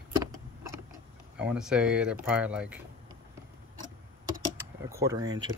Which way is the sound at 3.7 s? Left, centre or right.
Right.